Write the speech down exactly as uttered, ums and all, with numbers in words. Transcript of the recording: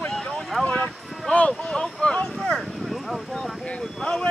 Go, over. Over. Move the ball forward.